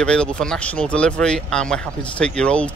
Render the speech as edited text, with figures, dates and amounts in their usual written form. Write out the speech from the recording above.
Available for national delivery, and we're happy to take your old